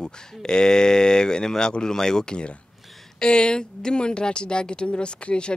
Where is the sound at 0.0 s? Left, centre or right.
Centre.